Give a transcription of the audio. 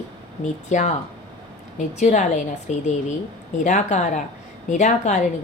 నిత్యా నిత్యురాలైన శ్రీదేవి, నిరాకార నిరాకారిణి.